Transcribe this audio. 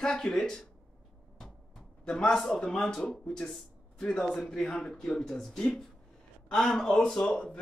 Calculate the mass of the mantle, which is 3,300 kilometers deep, and also